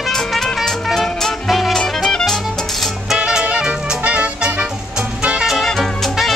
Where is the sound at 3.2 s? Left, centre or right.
Right.